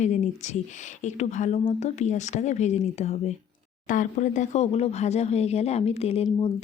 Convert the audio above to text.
ভেজে নিচ্ছি। একটু ভালো মতো পেঁয়াজটাকে ভেজে নিতে হবে। তারপরে দেখো ওগুলো ভাজা হয়ে গেলে আমি তেলের মধ্যে।